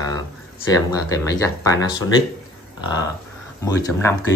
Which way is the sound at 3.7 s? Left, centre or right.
Centre.